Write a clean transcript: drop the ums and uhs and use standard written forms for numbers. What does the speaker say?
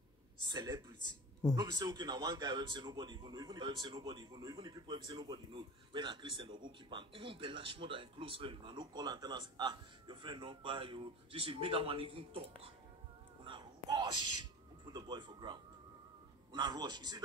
Celebrity. No be say okay, now one guy wey say nobody even know, even if say nobody even know, even the people wey say nobody know, when a Christian or go keep am. Even Bella Shmurda and close friend, una no call and tell us, ah, your friend don't buy you. She made that one even talk. Una rush, who put the boy for ground? Una rush. You see.